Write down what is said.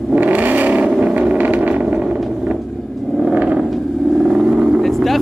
It's